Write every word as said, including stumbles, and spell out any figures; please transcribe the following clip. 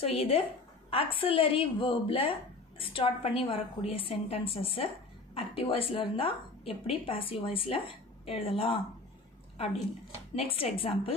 So இது auxiliary waybill start பண்ணி வரக்கூடிய சென்டென்சஸ்ஸு ஆக்டிவ் வாய்ஸில் இருந்தால் எப்படி பாசிவ் வாய்ஸில் எழுதலாம் அப்படின்னு. Next example.